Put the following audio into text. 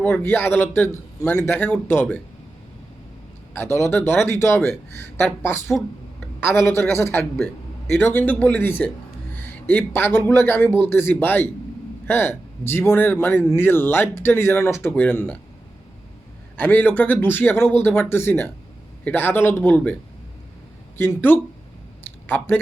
পর গিয়ে আদালতে মানে দেখা করতে হবে, আদালতে ধরা দিতে হবে, তার পাসপোর্ট আদালতের কাছে থাকবে, এটাও কিন্তু বলে দিছে। এই পাগলগুলোকে আমি বলতেছি ভাই, হ্যাঁ, জীবনের মানে নিজের লাইফটা নিজেরা নষ্ট করেন না। আমি এই লোকটাকে দোষী এখনও বলতে পারতেছি না, এটা আদালত বলবে, কিন্তু আপনি।